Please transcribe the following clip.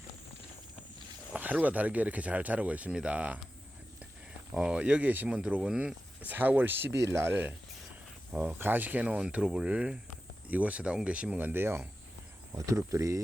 하루가 다르게 이렇게 잘 자라고 있습니다. 여기에 심은 두릅은 4월 12일 날 가식해 놓은 두릅을 이곳에다 옮겨 심은 건데요. 두릅들이.